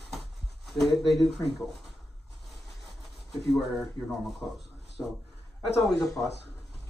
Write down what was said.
They do crinkle if you wear your normal clothes. So that's always a plus.